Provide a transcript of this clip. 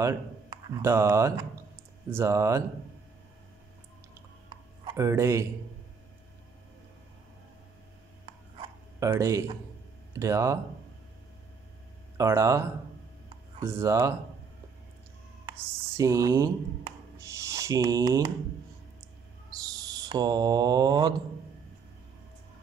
डाल, ज़ाल, ड़े, अड़े, रा, अड़ा, ज़ा, सीन, शीन, सौद।